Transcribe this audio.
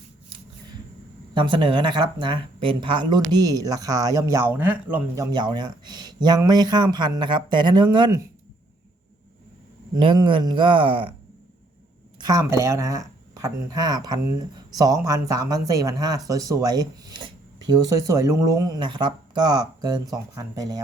นำเสนอนะครับนะเป็นพระรุ่นที่ราคาย่อมเยานะฮะย่อมเยาเนี่ยยังไม่ข้ามพันนะครับ แต่ถ้าเนื้อเงิน ก็ ข้ามไปแล้วนะฮะ1,500 1,200 1,000 3,000 4,000 5,000สวยๆ ผิวสวยๆ ลุงๆนะครับ ก็เกิน 2,000 ไปแล้ว